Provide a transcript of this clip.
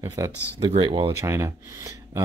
if that's the Great Wall of China.